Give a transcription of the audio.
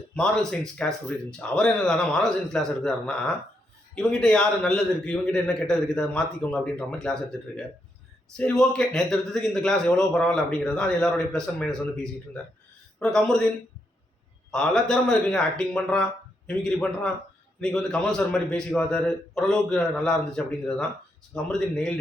Moral science class அப்படி இருந்துச்சு. அவர் என்னதானா moral science class எடுக்கிறாருன்னா, இவங்ககிட்ட யார் நல்லது இருக்குது, இவங்ககிட்ட என்ன கெட்டது இருக்குது, அதை மாற்றிக்கோங்க அப்படின்ற மாதிரி கிளாஸ் எடுத்துகிட்டு இருக்காரு. சரி ஓகே, நேற்று எடுத்ததுக்கு இந்த கிளாஸ் எவ்வளோ பரவாயில்ல அப்படிங்கிறது தான். அது எல்லாருடைய plus and minus வந்து பேசிகிட்டு இருந்தார். அப்புறம் கமருதீன் பல திறமை இருக்குங்க, ஆக்டிங் பண்ணுறான், மிமிக்ரி பண்ணுறான். இன்றைக்கி வந்து கமல் சார் மாதிரி பேசி பார்த்தாரு, ஓரளவுக்கு நல்லா இருந்துச்சு அப்படிங்கிறது தான். கமருதீன் நெயில்.